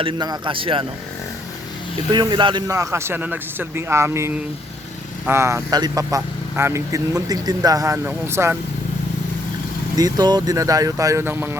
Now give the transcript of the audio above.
Ilalim ng akasya, no? Ito yung ilalim ng akasya na nagsisilbing aming talipapa, aming munting tindahan, no? Kung saan dito dinadayo tayo ng mga